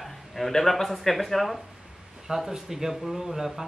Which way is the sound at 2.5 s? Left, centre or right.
Centre.